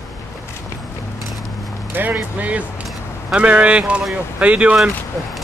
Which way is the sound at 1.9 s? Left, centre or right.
Right.